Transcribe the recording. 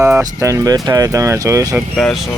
થઈને બેઠા તમે જોઈ શકતા છો.